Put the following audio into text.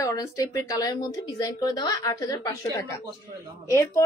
Orange টাইপের কালারের মধ্যে ডিজাইন করে দেওয়া, 8500 টাকা। এরপর।